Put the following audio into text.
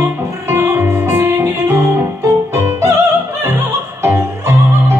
Opera, singing.